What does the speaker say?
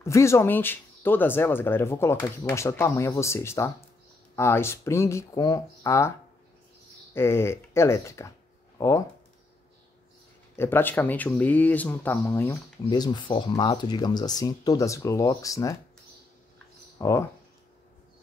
Visualmente, todas elas, galera, eu vou colocar aqui, vou mostrar o tamanho a vocês, tá? A Spring com a elétrica, ó. É praticamente o mesmo tamanho, o mesmo formato, digamos assim, todas Glocks, né? Ó.